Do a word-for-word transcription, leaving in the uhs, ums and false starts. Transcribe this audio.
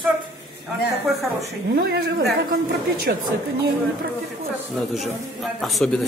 Он такой хороший. Ну, я же говорю, Да. как он пропечется, это не, не пропекется. Надо же, особенно.